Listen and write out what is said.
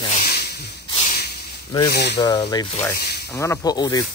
Move all the leaves away. I'm going to put all these